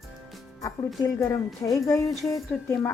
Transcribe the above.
આપણું તેલ ગરમ થઈ ગયું છે, તો તેમાં